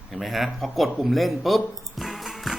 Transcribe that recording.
เห็นไหมฮะ พอกดปุ่มเล่นปุ๊บ